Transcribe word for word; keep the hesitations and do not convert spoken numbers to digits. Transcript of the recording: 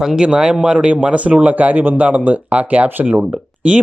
സംഘി നായന്മാരുടെയും മനസ്സിലുള്ള കാര്യം എന്താണെന്ന് ആ ക്യാപ്ഷനിലുണ്ട്. ഈ.